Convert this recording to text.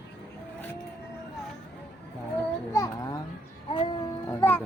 Hanap po ng ano.